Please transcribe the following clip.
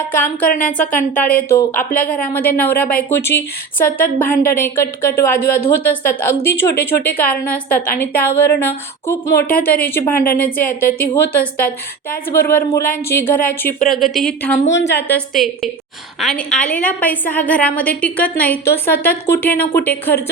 काम करण्याचा कंटाळा येतो. आपल्या घरामध्ये नवरा बायकोची सतत भांडणे, कटकट, वादविवाद होत असतात. अगदी छोटे छोटे कारणं असतात आणि त्यावरनं खूप मोठ्या तऱ्हेची भांडणे जी आहेत ती होत असतात. त्याचबरोबर मुलांची, घराची प्रगती ही थांबून जात असते आणि आलेला पैसा हा घरामध्ये टिकत नाही, तो सतत कुठे ना कुठे खर्च.